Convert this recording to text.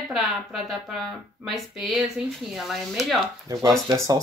Pra dar pra mais peso, enfim, ela é melhor. Eu gosto dessa.